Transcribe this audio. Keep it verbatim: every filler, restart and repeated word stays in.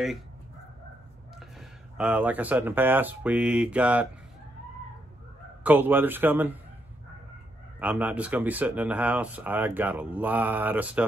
Uh, like I said in the past, we got cold weather's coming. I'm not just gonna be sitting in the house. I got a lot of stuff.